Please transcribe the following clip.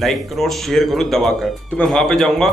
Like करो और share करो दबाकर। तो मैं वहां पे जाऊंगा।